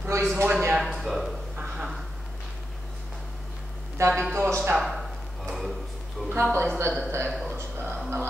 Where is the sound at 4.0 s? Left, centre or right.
Right.